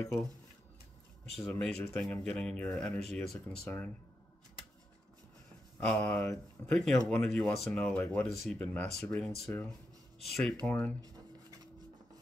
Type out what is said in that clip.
Which is a major thing I'm getting in your energy as a concern. I'm picking up one of you wants to know, like, what has he been masturbating to? Straight porn?